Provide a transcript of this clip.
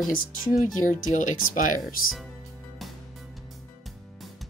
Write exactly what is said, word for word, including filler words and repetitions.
His two-year deal expires.